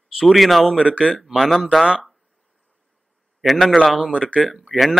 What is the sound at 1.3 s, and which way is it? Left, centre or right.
Speech, centre.